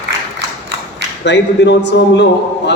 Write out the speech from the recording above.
రైతు దినోత్సవంలో.